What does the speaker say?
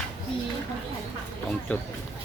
ตรงจุด